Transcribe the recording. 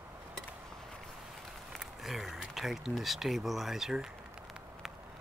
There, I tighten the stabilizer.